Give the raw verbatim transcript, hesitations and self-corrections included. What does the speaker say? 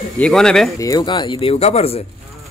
ये कौन है बे? देव का, ये देव का पर्स है।